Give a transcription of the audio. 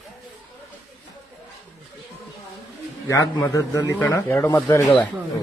ಯಾಕೆ ಮದದಲ್ಲಿ ಕಣ? ಎರಡು ಮಧ್ಯದಲ್ಲಿದ್ದಾವೆ.